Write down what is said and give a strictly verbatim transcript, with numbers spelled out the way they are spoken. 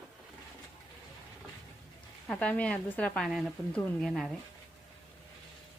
आता मी ह्या दुसऱ्या पाण्यानं पण धुवून घेणार आहे.